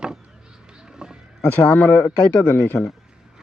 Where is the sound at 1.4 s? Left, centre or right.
Left.